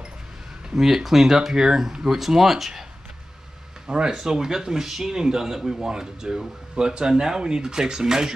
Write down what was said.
Let me get cleaned up here and go eat some lunch. All right, so we got the machining done that we wanted to do, but now we need to take some measurements.